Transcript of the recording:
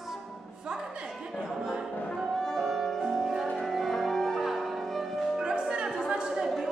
Fakat ne, genijalno je. Profesore, to znači da je bilo